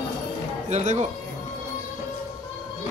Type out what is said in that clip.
इधर देखो।